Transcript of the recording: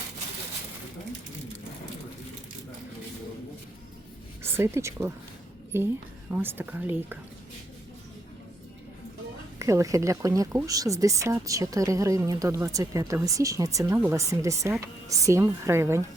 Ситечко і ось така лійка. Келихи для коньяку 64 гривні до 25 січня, ціна була 77 гривень.